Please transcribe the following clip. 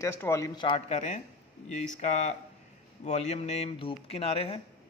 Latest volume start कर रहे हैं। ये इसका वॉल्यूम नेम धूप किनारे है।